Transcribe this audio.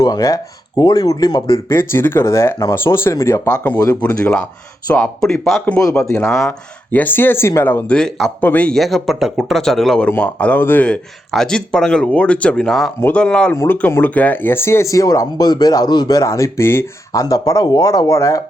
வருவாங்க. கோலிவுட்லேயும் அப்படி ஒரு பேச்சு இருக்கிறத நம்ம சோசியல் மீடியா பார்க்கும்போது புரிஞ்சுக்கலாம். ஸோ அப்படி பார்க்கும்போது பார்த்தீங்கன்னா எஸ்ஏசி மேலே வந்து அப்போவே ஏகப்பட்ட குற்றச்சாட்டுகளாக வருமா. அதாவது அஜித் படங்கள் ஓடுச்சு அப்படின்னா முதல் நாள் முழுக்க முழுக்க எஸ்ஏசியை ஒரு 50 பேர் 60 பேர் அனுப்பி அந்த படம் ஓட ஓட